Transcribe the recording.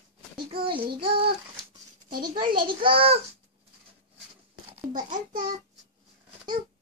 Let it go, let it go. Let it go, let it go. But Elsa.